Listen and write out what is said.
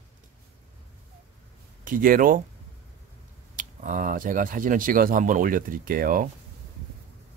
기계로 제가 사진을 찍어서 한번 올려드릴게요.